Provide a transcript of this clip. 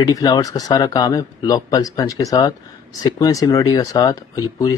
3D flowers का सारा काम है, lock pulse punch के साथ, सीक्वेंस एम्ब्रॉयडरी के साथ, और ये पूरी।